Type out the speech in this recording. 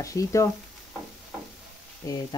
Zapallito.